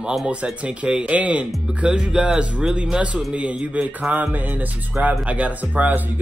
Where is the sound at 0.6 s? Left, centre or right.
Right.